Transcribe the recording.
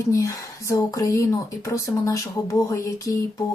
За Україну і просимо нашого Бога, який Бог.